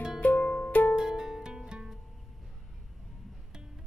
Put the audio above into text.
(no speech)